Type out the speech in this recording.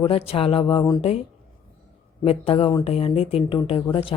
కూడా చాలా బాగుంటాయి, మెత్తగా ఉంటాయండి. తింటుంటే కూడా.